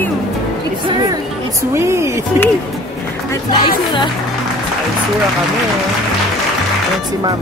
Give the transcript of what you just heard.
It's her. It's we! At Aisura. Aisura kami. Ayan si Ma'am.